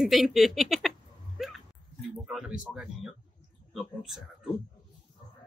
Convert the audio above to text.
Entenderem. E o bom é que ela já vem salgadinha, no ponto certo.